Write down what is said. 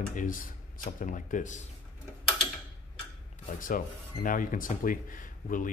Is something like this, like so. And now you can simply release.